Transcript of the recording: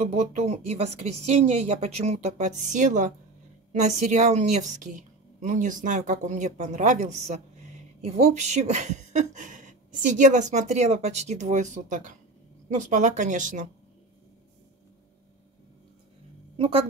Субботу и воскресенье я почему-то подсела на сериал «Невский». Ну, не знаю, как он мне понравился. И, в общем, сидела, смотрела почти двое суток. Ну, спала, конечно. Ну, как.